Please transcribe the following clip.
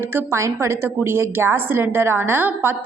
பயன்படுத்தக்கூடிய கேஸ் சிலிண்டரான 10.